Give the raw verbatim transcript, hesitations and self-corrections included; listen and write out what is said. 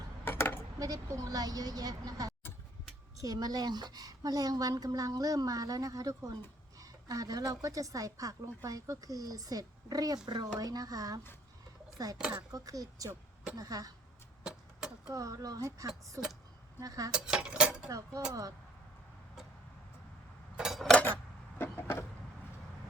ไม่ได้ปรุงอะไรเยอะแยะนะคะโอเคแมลงแมลงวันกำลังเริ่มมาแล้วนะคะ ทุกคน อ่าแล้วเราก็จะใส่ผักลงไปก็คือเสร็จเรียบร้อยนะคะ ใส่ผักก็คือจบนะคะ แล้วก็รอให้ผักสุกนะคะ เราก็ ตัก